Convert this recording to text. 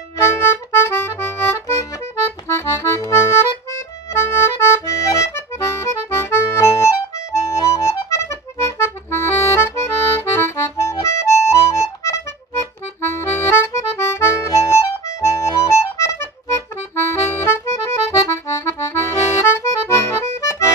(no speech)